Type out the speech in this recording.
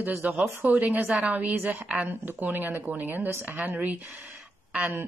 Dus de hofhouding is daar aanwezig en de koning en de koningin, dus Henry en